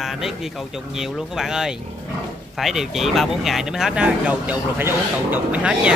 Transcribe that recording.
Nó ghi cầu trùng nhiều luôn các bạn ơi. Phải điều trị 3-4 ngày nữa mới hết á. Cầu trùng rồi phải uống cầu trùng mới hết nha.